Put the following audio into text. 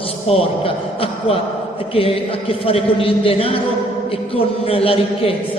Sporca, acqua che ha a che fare con il denaro e con la ricchezza.